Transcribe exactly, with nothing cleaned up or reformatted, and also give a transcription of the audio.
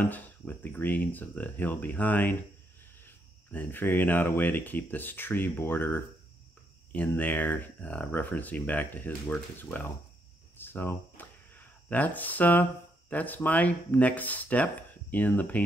With the greens of the hill behind, and figuring out a way to keep this tree border in there, uh, referencing back to his work as well. So that's, uh, that's my next step in the painting.